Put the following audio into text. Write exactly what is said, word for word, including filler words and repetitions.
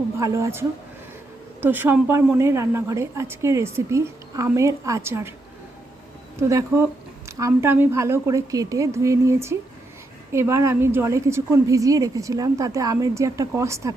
খুব ভালো আছো। তো শম্পার মনের রান্নাঘরে আজকের রেসিপি আমের আচার। তো দেখো, আমটা আমি ভালো করে কেটে ধুয়ে নিয়েছি। এবার আমি জলে কিছুক্ষণ ভিজিয়ে রেখেছিলাম, তাতে আমের যে একটা কষ থাকে।